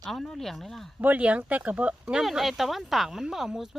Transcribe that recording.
เอามันบ่เหลียงได้ล่ะ บ่เหลียงแต่ก็บ่ยาม ไอ้ตะวันตากมันบ่เอาหมู